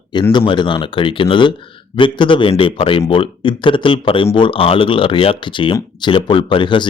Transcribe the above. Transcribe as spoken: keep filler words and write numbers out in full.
എന്ത് മരുന്നാണ് കഴിക്കുന്നത്? വ്യക്തത വേണ്ടേ പറയുമ്പോൾ? ഇത്തരത്തിൽ പറയുമ്പോൾ ആളുകൾ റിയാക്ട് ചെയ്യും, ചിലപ്പോൾ പരിഹസിക്കും.